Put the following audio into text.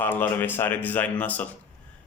Farları vesaire dizaynı nasıl?